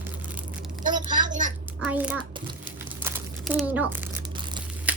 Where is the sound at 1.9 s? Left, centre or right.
Centre.